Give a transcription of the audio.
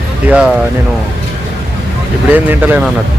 ఇక నేను ఇప్పుడు ఏం తింటలేను అన్నట్టు.